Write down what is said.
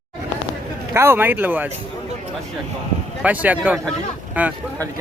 का हो मागितलं भाऊ आज? 551. हां.